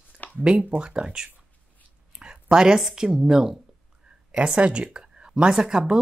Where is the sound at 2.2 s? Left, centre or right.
Centre.